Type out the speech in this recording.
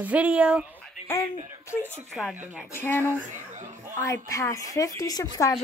Video, and please subscribe to my channel. I passed 50 subscribers.